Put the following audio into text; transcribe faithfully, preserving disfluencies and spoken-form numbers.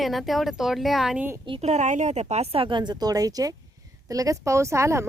ना तेवढे तोडले आणि इकडं राहिले होते पाच सहा गंज तोडायचे, तर लगेच पाऊस आला.